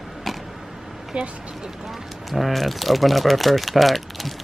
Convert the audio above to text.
Just Alright, let's open up our first pack.